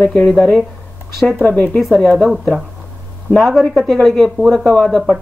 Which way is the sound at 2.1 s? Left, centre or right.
Centre.